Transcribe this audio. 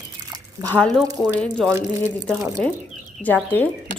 ভালো করে জল দিয়ে দিতে হবে যাতে।